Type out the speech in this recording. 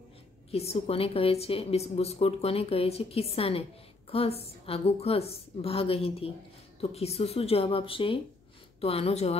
ખિસ્સું કોને કહે છે? બુસ્કોટ કોને કહે છે? ખિસ્સાને. ખસ, આગું ખસ, ભાગ અહીંથી. તો ખિસ્સું શું જવાબ આપશે? તો આનો જવાબ.